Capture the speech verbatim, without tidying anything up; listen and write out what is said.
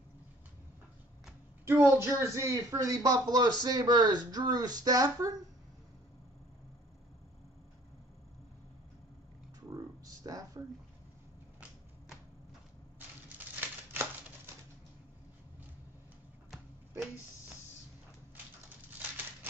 Dual jersey for the Buffalo Sabres, Drew Stafford. Drew Stafford. Base.